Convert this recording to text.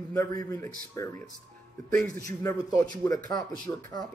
Never even experienced. The things that you've never thought you would accomplish, you're accomplishing.